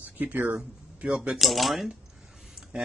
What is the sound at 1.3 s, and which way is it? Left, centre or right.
Speech, centre.